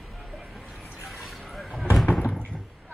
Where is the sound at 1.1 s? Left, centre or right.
Centre.